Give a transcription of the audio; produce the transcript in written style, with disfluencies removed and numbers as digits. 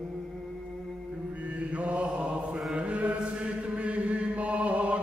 Quia fecit mihi.